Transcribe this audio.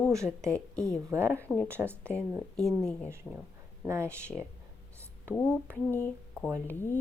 Напружити і верхню частину, і нижню. Наші ступні, коліна.